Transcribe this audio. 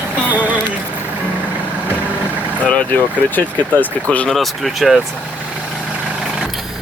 Радіо кричить китайське, кожен раз включається.